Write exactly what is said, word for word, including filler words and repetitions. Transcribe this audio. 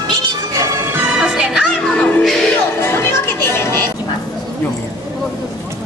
ミミズク、そしてないもの、肥料と呼び分けて入れていきます。よう見える。